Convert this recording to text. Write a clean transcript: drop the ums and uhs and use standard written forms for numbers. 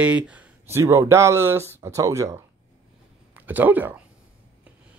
$0. I told y'all. I told y'all.